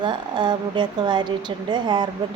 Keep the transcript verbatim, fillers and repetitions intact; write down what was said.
മുടിയൊക്കെ വാരിയിട്ടുണ്ട്. Hair band.